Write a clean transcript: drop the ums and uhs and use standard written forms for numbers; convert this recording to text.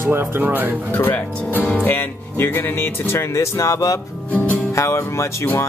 Left and right. Correct. And you're going to need to turn this knob up however much you want.